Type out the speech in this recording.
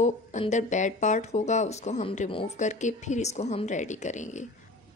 अंदर bad part होगा उसको हम रिमूव करके फिर इसको हम रेडी करेंगे।